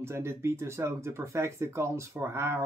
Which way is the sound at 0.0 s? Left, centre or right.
Right.